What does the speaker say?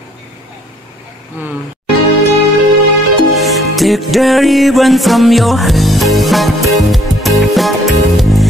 Take the ribbon from your hair.